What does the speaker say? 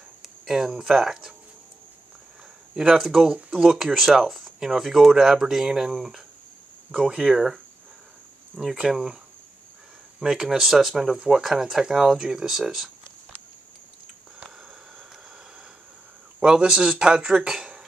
In fact, you'd have to go look yourself. You know, if you go to Aberdeen and go here, you can make an assessment of what kind of technology this is. Well, this is Patrick.